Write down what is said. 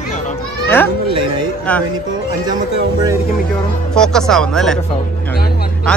ലൈനായി. ഇനിയിപ്പോ അഞ്ചാമത്തെ ആകുമ്പോഴായിരിക്കും മിക്കവാറും ഫോക്കസ് ആവുന്നത് അല്ലേ? ആ.